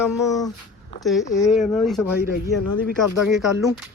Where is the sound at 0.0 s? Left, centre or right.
Centre.